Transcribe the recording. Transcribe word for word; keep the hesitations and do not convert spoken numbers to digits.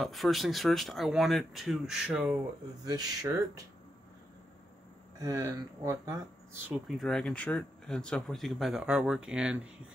Uh, first things first, I wanted to show this shirt and whatnot, Swooping Dragon shirt and so forth. You can buy the artwork and you